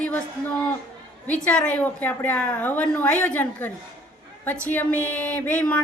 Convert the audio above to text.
દિવસનો વિચાર આવ્યો કે આપણે આ હવનનું આયોજન કર્યું. પછી અમે બે માણસ.